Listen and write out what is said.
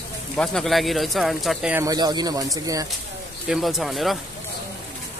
बस्नको लागि रहेछ। अनि चट्टै यहाँ मैले अघि नै भनिसकेँ यहाँ टेम्पल छ भनेर।